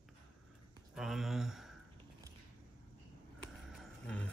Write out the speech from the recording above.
Ronald.